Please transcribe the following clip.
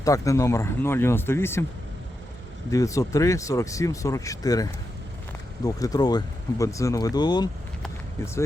Контактний номер 098 903 47 44. Двохлітровий бензиновий двигун. І це.